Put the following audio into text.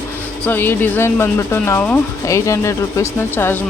So ಈ design ಬಂದ್ಬಿಟ್ಟು ನಾವು 800 ರುಪೀಸ್ನ ಚಾರ್ಜ್.